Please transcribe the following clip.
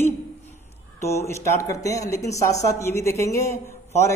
तो स्टार्ट करते हैं, लेकिन साथ साथ ये भी देखेंगे फॉर।